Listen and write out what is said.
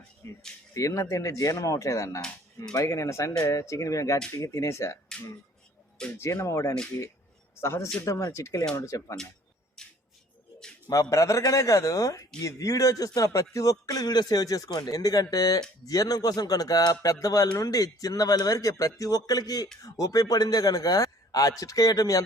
తిన్న తిండి జీర్ణం అవ్వట్లేదన్న. పైగా నేను సండే చికెన్ బిర్యానీ గట్టిగా తినేసా. కొంచెం జీర్ణం అవ్వడానికి సహజ సిద్ధమైన చిట్కలు ఏమన్నా చెప్పన్నా. మా బ్రదర్ గానే కాదు, ఈ వీడియో చూస్తున్న ప్రతి ఒక్కరు వీడియో సేవ్ చేసుకోండి. ఎందుకంటే జీర్ణం కోసం కనుక పెద్దవాళ్ళ నుండి చిన్న వాళ్ళ వరకు ప్రతి ఒక్కరికి ఉపయోగపడిందే కనుక ఆ చిట్కా ఏటో మీ.